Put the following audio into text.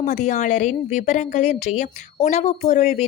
இறக்குமதியாளரின் விபரங்களின்றி உணவுப் பொருள்.